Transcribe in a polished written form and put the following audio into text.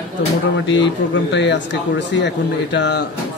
তো মোটামুটি এই প্রোগ্রামটাই আজকে করেছি। এখন এটা।